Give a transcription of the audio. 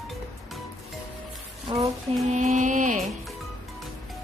โอเค